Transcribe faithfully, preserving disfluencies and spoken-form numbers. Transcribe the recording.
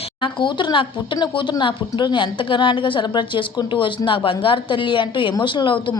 నా కూతురు, నాకు పుట్టిన కూతురు నా పుట్టినరోజుని ఎంత గ్రాండ్గా సెలబ్రేట్ చేసుకుంటూ వచ్చింది, నాకు బంగారు తల్లి అంటూ ఎమోషనల్ అవుతూ.